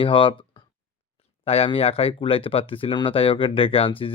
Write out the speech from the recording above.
হওয়ার তাই আমি একাই কুলাইতে পারতেছিলাম না, তাই ওকে ডেকে আনছি।